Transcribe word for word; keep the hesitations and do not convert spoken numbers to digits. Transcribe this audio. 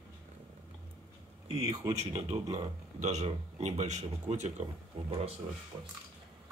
И их очень удобно даже небольшим котикам вбрасывать в пасть.